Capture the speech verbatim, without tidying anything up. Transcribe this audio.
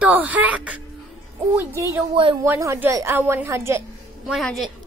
The heck? Oh, did away one hundred, uh, one hundred, one hundred.